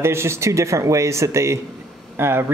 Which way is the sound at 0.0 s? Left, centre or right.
Right.